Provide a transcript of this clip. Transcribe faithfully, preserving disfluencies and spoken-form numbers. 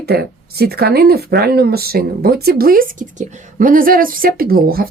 Всі тканини в пральну машину. Бо ці блискітки, в мене зараз вся підлога.